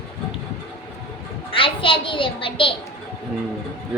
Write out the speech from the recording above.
Asha birthday.